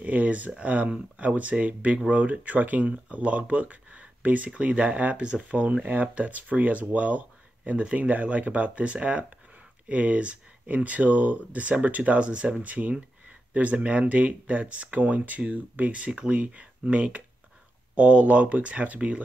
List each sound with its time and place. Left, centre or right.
0.0 s speech: right